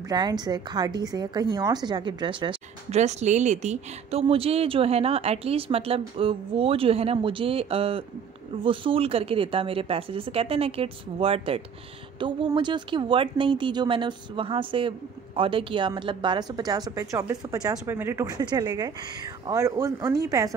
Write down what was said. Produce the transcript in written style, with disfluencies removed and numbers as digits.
Brand से, खाड़ी से या कहीं और से जाके ड्रेस ले लेती तो मुझे जो है ना एटलीस्ट मतलब वो जो है ना मुझे वसूल करके देता मेरे पैसे, जैसे कहते हैं ना कि it's worth it. तो वो मुझे उसकी वर्थ नहीं थी जो मैंने उस वहाँ से ऑर्डर किया। मतलब 1250 रुपये, 2450 रुपये मेरे टोटल चले गए और उन्हीं पैसों।